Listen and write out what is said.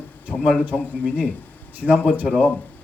정말로 전 국민이 지난번처럼.